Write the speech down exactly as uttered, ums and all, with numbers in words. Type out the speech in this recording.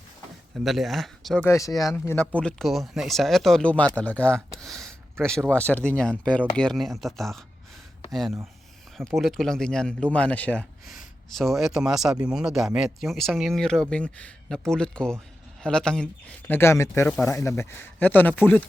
Sandali ah. So guys, ayan, yung napulot ko na isa. Ito, luma talaga. Pressure washer din yan, pero Gurney ang tatak. Ayan oh. Napulot ko lang din yan, luma na siya. So eto, masabi mong nagamit. Yung isang yung roving napulot ko, halatang nagamit pero parang ilang be. Eto, napulot.